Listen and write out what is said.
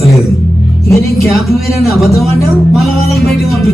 లేదు. ఇక నేను క్యాంపు వేరని అబద్ధం ఆడాం, మళ్ళీ వాళ్ళని బయటకు పంపించాం.